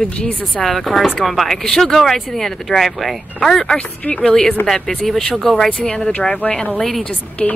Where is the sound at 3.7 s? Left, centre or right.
Left.